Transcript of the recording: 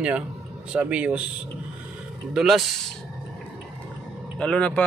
Niya sa Vios, dulas. Lalo na pa.